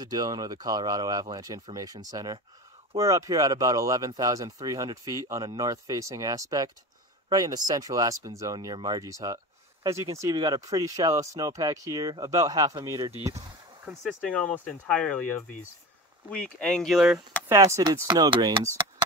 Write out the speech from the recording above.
Dylan with the Colorado Avalanche Information Center. We're up here at about 11,300 feet on a north-facing aspect, right in the central Aspen zone near Margie's Hut. As you can see, we got a pretty shallow snowpack here, about half a meter deep, consisting almost entirely of these weak, angular, faceted snow grains.